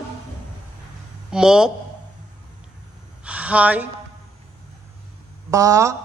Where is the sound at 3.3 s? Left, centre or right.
Centre.